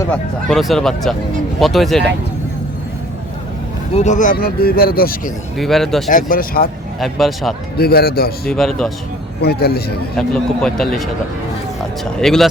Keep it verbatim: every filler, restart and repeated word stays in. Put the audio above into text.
বাচ্চা। খরচের বাচ্চা। কত হয়েছে এটা? দুধ হবে আপনার দুইবারে দশ কেজি। দুইবারে দশ কেজি। একবারে সাত। একবার সাত। দুইবারে দশ। দুইবারে দশ। পঁয়তাল্লিশ হাজার। এক লক্ষ পঁয়তাল্লিশ হাজার। আচ্ছা, এগুলা।